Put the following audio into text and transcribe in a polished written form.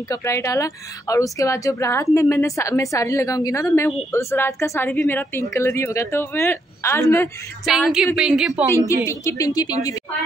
कपड़ा ही डाला। और उसके बाद जब रात में मैं साड़ी लगाऊंगी ना, तो मैं उस रात का साड़ी भी मेरा पिंक कलर ही होगा। तो मैं आज मैं पिंकी पिंकी पिंकी पिंकी पिंकी पिंकी।